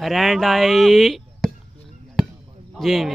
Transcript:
Friend I. G.